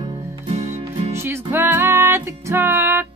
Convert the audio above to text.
She's quite the talker.